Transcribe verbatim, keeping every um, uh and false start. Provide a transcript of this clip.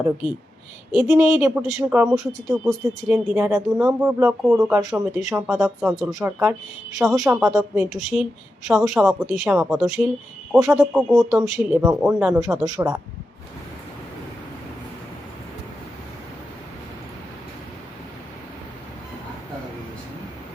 তদারকি। এদিন এই ডেপুটেশন কর্মসূচিতে উপস্থিত ছিলেন দিনহাটা দু নম্বর ব্লক পৌরকার সমিতির সম্পাদক চঞ্চল সরকার, সহ সম্পাদক মিন্টু শীল, সহ সভাপতি শ্যামাপদ শীল, কোষাধ্যক্ষ গৌতম শীল এবং অন্যান্য সদস্যরা। আটটা দাবি দিয়েছেন।